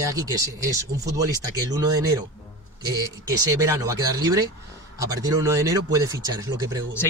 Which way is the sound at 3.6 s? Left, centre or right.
Centre.